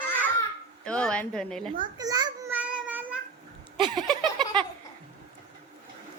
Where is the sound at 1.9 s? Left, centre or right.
Centre.